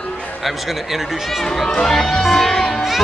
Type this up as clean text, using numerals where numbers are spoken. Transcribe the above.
I was going to introduce you to you guys.